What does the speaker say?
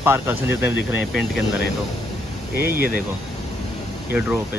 Sparkles हैं जितने भी दिख रहे हैं पेंट के अंदर हैं। तो ये देखो, ये ड्रॉप है।